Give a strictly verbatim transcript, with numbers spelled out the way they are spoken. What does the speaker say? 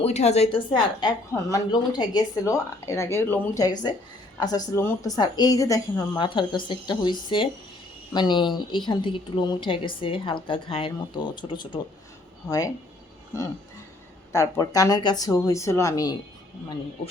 উঠা যাইতেছে। আর এখন মানে লোম উঠা গেছিলো, এর আগে লোম উঠা গেছে, আস্তে আস্তে লোম উঠতেছে। আর এই যে দেখেন ওর মাথার কাছে একটা হইছে, মানে এইখান থেকে একটু লোম উঠে গেছে, হালকা ঘায়ের মতো ছোট ছোট হয়। হুম, তারপর কানের কাছেও হয়েছিল, আমি মানে।